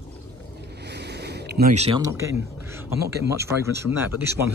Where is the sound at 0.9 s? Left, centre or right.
Right; by 2.8 s centre.